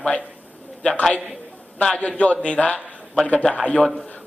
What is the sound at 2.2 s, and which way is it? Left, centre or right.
Speech, left.